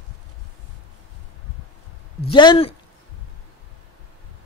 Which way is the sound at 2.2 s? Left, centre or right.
Centre.